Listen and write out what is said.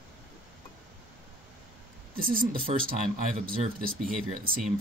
This isn't the first time I've observed this behavior at the same